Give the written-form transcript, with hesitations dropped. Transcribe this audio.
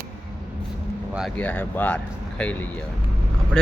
વાગ્યા હે 12, ખાઈ લઈએ હવે. આપણે.